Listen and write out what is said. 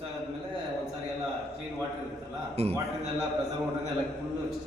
ಆದ್ಮೇಲೆ ಒಂದ್ಸಾರಿ ಎಲ್ಲ ಕ್ಲೀನ್ ವಾಟರ್ ಇರುತ್ತಲ್ಲ, ವಾಟರಿಂದ ಎಲ್ಲ ಪ್ರೆಷರ್ ವಾಟರಿಂದ ಎಲ್ಲ ಫುಲ್ಲು.